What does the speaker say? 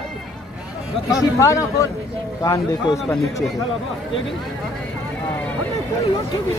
कान देखो इसका नीचे से।